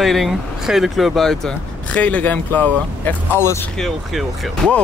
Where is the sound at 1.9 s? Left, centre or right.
Centre.